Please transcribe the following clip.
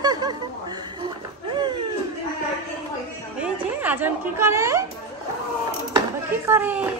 এই যে আজান কি করে, বাবা কি করে?